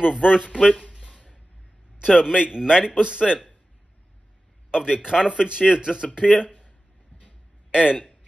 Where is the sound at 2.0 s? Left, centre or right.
Centre.